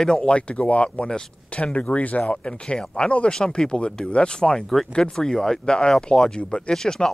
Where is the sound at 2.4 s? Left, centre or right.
Centre.